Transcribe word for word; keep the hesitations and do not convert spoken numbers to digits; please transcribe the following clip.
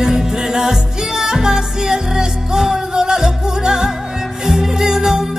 Entre las llamas y el rescoldo, la locura de un hombre.